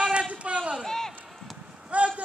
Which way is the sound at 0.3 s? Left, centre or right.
Right.